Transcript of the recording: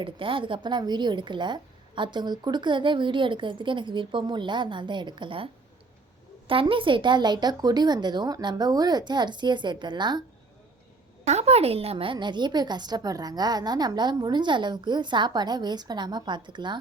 எடுத்தேன். அதுக்கப்புறம் நான் வீடியோ எடுக்கலை. அடுத்தவங்களுக்கு கொடுக்குறத வீடியோ எடுக்கிறதுக்கு எனக்கு விருப்பமும் இல்லை, அதனால தான் எடுக்கலை. தண்ணி சேர்த்தா லைட்டாக கொடி வந்ததும் நம்ம ஊற வச்ச அரிசியை சேர்த்துடலாம். சாப்பாடு இல்லாமல் நிறைய பேர் கஷ்டப்படுறாங்க. அதனால் நம்மளால் முடிஞ்ச அளவுக்கு சாப்பாடை வேஸ்ட் பண்ணாமல் பார்த்துக்கலாம்.